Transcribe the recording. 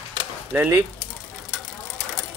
Lên lift.